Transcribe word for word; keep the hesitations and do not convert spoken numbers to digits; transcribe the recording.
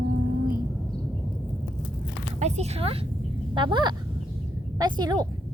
ย ไปสิคะ บาเบอร์ ไปสิลูก